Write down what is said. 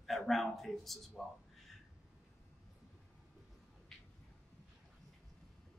At round tables as well.